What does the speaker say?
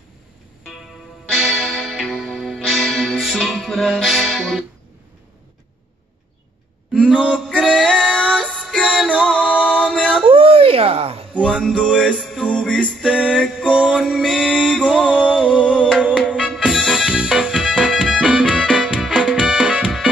No sufras por... No creas que no me acuerdo cuando estuviste conmigo.